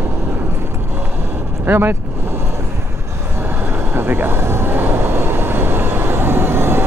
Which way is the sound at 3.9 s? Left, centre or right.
Right.